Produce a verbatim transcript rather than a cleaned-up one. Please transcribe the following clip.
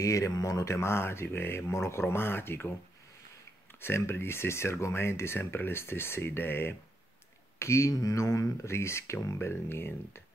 È monotematico, è monocromatico, sempre gli stessi argomenti, sempre le stesse idee. Chi non rischia un bel niente.